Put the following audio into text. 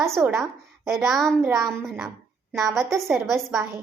सोडा, राम राम म्हणा. नावातच सर्वस्व आहे.